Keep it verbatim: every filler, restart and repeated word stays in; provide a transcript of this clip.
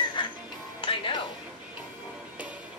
I know.